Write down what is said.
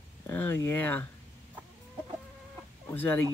Oh, yeah. Was that a